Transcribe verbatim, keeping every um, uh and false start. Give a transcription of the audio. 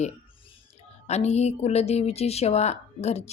आणि ही कुलदेवीची सेवा घरची.